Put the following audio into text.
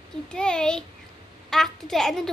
Today, after the end of the